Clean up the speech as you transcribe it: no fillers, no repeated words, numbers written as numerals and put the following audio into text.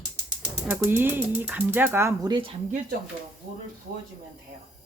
그리고 이 감자가 물에 잠길 정도로 물을 부어주면 돼요.